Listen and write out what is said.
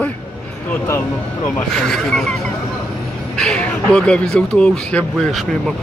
Totalno promašen život. Boga mi za autobus jebuješ mi malo.